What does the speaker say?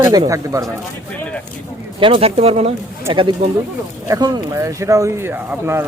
থাকতে পারবে না। কেন থাকতে পারবে না একাধিক বন্ধু? এখন সেটা ওই আপনার।